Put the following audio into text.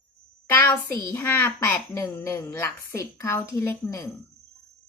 945811หลัก10เข้าที่เลข1